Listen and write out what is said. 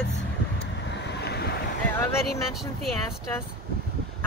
I already mentioned the asters.